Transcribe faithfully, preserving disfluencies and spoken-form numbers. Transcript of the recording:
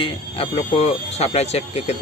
आप लोग को सप्लाई चेक करके।